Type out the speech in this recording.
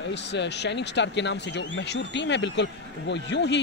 इस shining star के नाम से जो मशहूर टीम है बिल्कुल वो यूं ही।